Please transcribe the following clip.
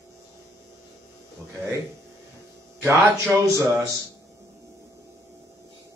Okay? God chose us.